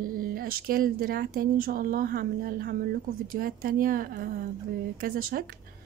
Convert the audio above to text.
اشكال دراع تاني ان شاء الله هعمل لكم فيديوهات تانية بكذا شكل.